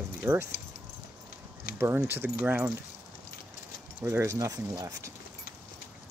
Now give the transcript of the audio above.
Of the earth, burned to the ground where there is nothing left.